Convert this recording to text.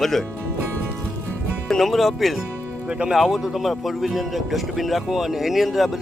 બધો નમ્ર અપીલ કે તમે આવો તો તમારા ફોર વ્હીલની અંદર ડસ્ટબિન રાખો અને એની અંદર આ બધા.